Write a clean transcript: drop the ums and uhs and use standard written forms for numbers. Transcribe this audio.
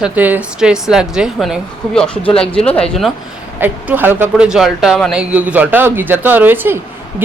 সাথে স্ট্রেস লাগছে, মানে খুবই অসহ্য লাগছিলো, তাই জন্য একটু হালকা করে জলটা, মানে জলটা গিজার তো রয়েছেই।